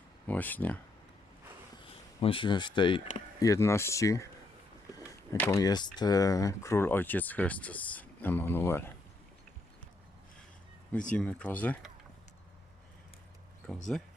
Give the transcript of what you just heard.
Właśnie. Bądźmy w tej jedności, jaką jest Król Ojciec Chrystus Emanuel. Widzimy kozy. Kozy.